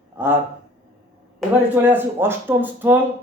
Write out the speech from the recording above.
আর এবারে চলে আসি অষ্টম স্থল।